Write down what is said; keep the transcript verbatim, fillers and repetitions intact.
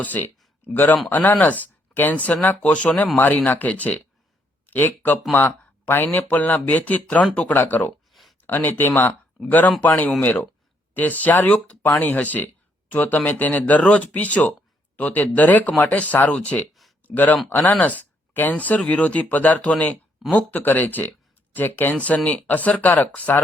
છે. ગરમ અનાનસ કેન્સરના કોષોને મારી નાખે છે. એક કપમાં પાઇનેપલના બે થી ત્રણ ટુકડા કરો અને તેમાં ગરમ પાણી ઉમેરો. તે ક્ષારયુક્ત પાણી હશે. જો તમે તેને દરરોજ પીશો તો તે દરેક માટે સારું છે. ગરમ અનાનસ કેન્સર વિરોધી પદાર્થોને મુક્ત કરે છે, જે કેન્સરની અસરકારક સારવાર.